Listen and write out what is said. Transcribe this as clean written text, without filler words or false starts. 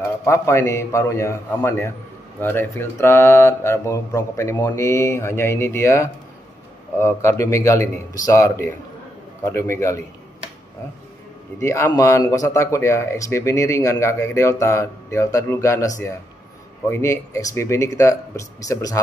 Apa-apa ini parunya aman ya, nggak ada infiltrat, nggak ada bronkopneumonia, hanya ini dia kardiomegali nih, besar dia kardiomegali. Nah, jadi aman, gak usah takut ya. XBB ini ringan, nggak kayak Delta. Delta dulu ganas ya. Kalau ini XBB ini kita bisa bersahabat.